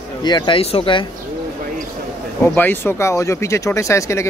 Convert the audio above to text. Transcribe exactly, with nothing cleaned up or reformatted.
ये अट्ठाईस सौ का है और बाईस सौ का। और जो पीछे छोटे साइज़ के लगे।